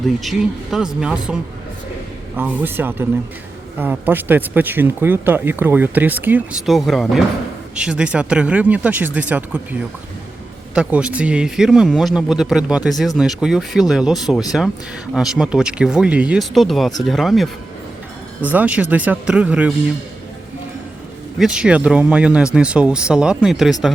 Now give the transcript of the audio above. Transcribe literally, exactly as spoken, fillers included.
Дичий та з м'ясом гусятини. Паштет з печінкою та ікрою тріски сто грамів, шістдесят три гривні та шістдесят копійок. Також цієї фірми можна буде придбати зі знижкою філе лосося, шматочки в олії сто двадцять грамів за шістдесят три гривні. Від Щедро майонезний соус салатний триста.